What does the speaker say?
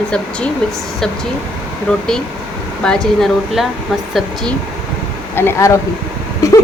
સબ્જી, મિક્સ સબ્જી, રોટી, બાજરીના રોટલા, મસ્ત સબ્જી અને આરોહી.